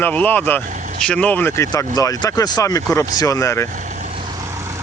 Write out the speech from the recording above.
Влада, чиновники і так далі. Так ви самі корупціонери.